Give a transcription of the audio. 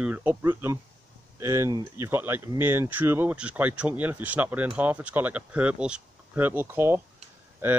You uproot them, and you've got like a main tuber, which is quite chunky, and if you snap it in half, it's got like a purple core.